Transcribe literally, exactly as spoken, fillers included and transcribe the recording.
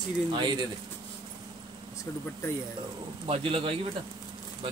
हाँ ये दे दे। इसका दुपट्टा ही है। बाजू लगवाएगी बेटा।